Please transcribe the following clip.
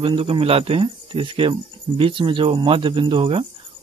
बिंदु को मिलाते हैं तो इसके बीच में जो मध्य बिंदु होगा।